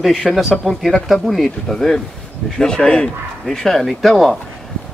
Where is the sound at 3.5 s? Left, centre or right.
Centre.